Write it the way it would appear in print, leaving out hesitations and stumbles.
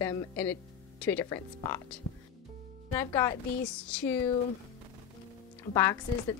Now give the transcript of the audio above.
them to a different spot. And I've got these two boxes that